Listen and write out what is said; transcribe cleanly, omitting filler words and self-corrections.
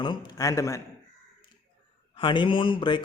Andaman. Honeymoon break.